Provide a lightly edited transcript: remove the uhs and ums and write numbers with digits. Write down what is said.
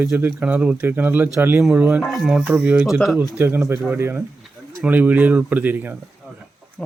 ഉപയോഗിച്ചിട്ട് കിണർ വൃത്തിയാക്കി, കിണറിലെ ചളി മുഴുവൻ മോട്ടോർ ഉപയോഗിച്ചിട്ട് വൃത്തിയാക്കുന്ന പരിപാടിയാണ് നമ്മൾ ഈ വീഡിയോയിൽ ഉൾപ്പെടുത്തിയിരിക്കുന്നത്.